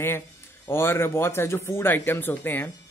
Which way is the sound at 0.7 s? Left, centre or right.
Left.